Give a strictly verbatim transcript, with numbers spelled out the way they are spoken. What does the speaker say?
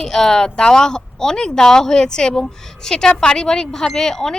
দেওয়া অনেক দেওয়া হয়েছে এবং সেটা পারিবারিকভাবে অনেক।